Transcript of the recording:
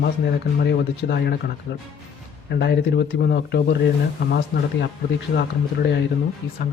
Hamas നേതാക്കന്മാരെ വധിച്ചതായാണ് കണക്കുകൾ. 2023 October 7-ന് Hamas നടത്തിയ അപ്രതീക്ഷിത ആക്രമണത്തിലൂടെയായിരുന്നു ഈ.